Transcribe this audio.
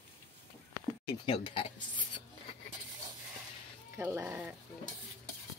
Inyo guys. Kala.